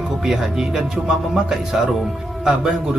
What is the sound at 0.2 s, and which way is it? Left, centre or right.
Speech, centre.